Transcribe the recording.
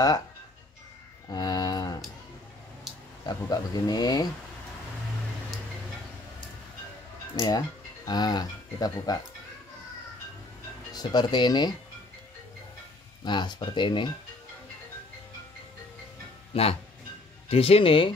Nah, kita buka begini. Ini ya. Nah, kita buka seperti ini. Nah, seperti ini. Nah, di sini.